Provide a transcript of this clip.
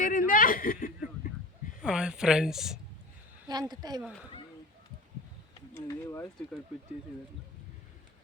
Hi friends. ఎంత time? అది voice record పెట్టి చేసేది అట్లా.